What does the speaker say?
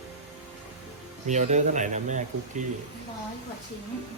มีออเดอร์เท่าไหร่นะแม่คุกกี้ 100 กว่าชิ้น